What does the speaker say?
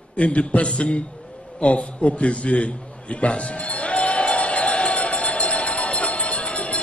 In the person of Okezie Ikpeazu.